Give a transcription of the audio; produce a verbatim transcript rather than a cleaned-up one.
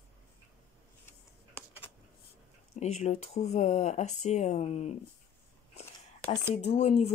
Et je le trouve assez, euh, assez doux au niveau